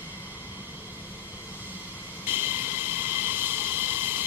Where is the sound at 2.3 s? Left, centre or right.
Right.